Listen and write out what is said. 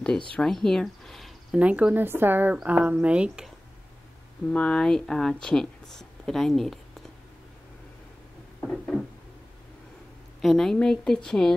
This right here, and I'm gonna start make my chains that I needed. And I make the chains.